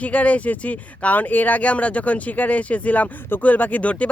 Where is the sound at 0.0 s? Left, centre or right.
Left.